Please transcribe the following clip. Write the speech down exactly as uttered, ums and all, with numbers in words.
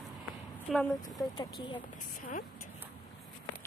Mamy tutaj taki jakby sad.